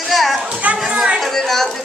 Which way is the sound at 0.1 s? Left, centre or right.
Centre.